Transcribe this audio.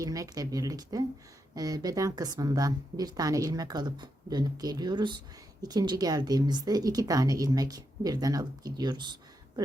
İlmekle birlikte beden kısmından bir tane ilmek alıp dönüp geliyoruz. İkinci geldiğimizde iki tane ilmek birden alıp gidiyoruz.